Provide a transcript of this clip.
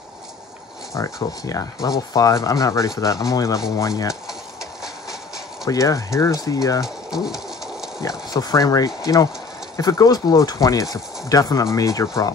All right, cool. Yeah, level 5. I'm not ready for that. I'm only level 1 yet. But yeah, here's the, ooh. Yeah, so frame rate, you know, if it goes below 20, it's a definite major problem.